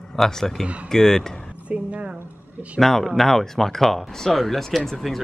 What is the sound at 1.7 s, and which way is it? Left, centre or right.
Speech, right.